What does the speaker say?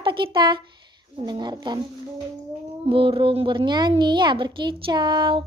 Apa kita? Mendengarkan burung bernyanyi ya, berkicau.